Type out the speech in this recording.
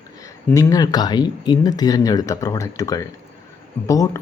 നിങ്ങൾക്കായി ഇന്ന് തിരഞ്ഞെടുത്ത പ്രോഡക്റ്റുകൾ: ബോട്ട്.